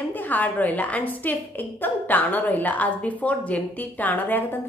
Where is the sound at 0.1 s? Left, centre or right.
Left.